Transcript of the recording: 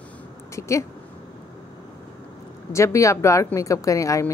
ठीक है। जब भी आप डार्क मेकअप करें, आई।